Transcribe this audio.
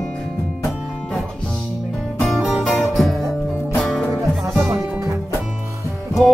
抱きしめ。朝まで行こう。